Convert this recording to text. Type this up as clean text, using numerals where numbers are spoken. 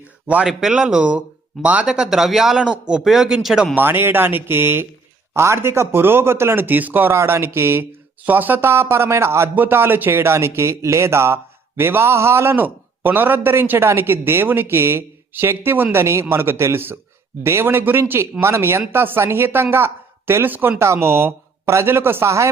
వారి పిల్లలు మాదక ద్రవ్యాలను ఉపయోగించడం మానేయడానికి, ఆర్థిక పురోగతులను తీసుకురావడానికి, స్వస్థతాపరమైన అద్భుతాలు చేయడానికి లేదా వివాహాలను పునరుద్ధరించడానికి దేవునికి శక్తి ఉందని మనకు తెలుసు. దేవుని గురించి మనం ఎంత సన్నిహితంగా తెలుసుకుంటామో ప్రజలకు సహాయం.